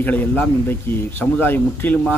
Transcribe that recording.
எல்லாம் இன்றைக்கு சமுதாயம் முற்றிலுமாக.